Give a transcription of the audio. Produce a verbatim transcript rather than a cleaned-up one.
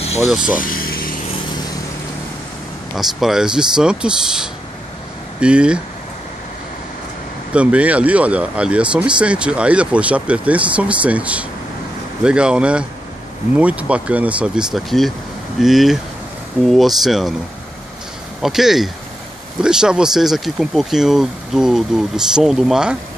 Olha só. As praias de Santos e também ali, olha, ali é São Vicente. A Ilha Porchat pertence a São Vicente. Legal, né? Muito bacana essa vista aqui e o oceano. Ok? Vou deixar vocês aqui com um pouquinho do, do, do som do mar.